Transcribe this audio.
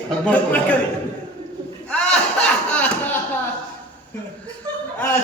Hug ಮಾಡ್ಕೊಳ್ಳಿ.